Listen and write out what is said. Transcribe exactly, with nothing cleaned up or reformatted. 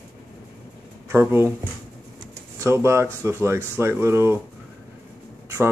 Purple toe box with like slight little